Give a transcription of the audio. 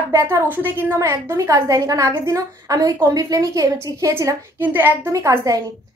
ব্যথার ওষুধে কিন্তু আমার একদমই কাজ দেয়নি, কারণ আগের দিনও আমি ওই কম্বিফ্লেমই খেয়েছিলাম, কিন্তু একদমই কাজ দেয়নি।